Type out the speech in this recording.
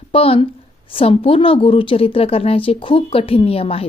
पण संपूर्ण गुरुचरित्र करण्याचे खूप कठीण नियम आहेत.